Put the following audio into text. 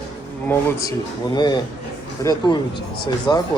Молодці, вони рятують цей заклад.